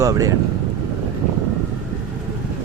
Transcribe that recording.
അവിടെയാണ്.